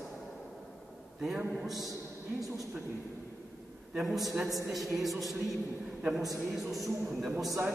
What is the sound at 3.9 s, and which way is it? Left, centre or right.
Speech, centre.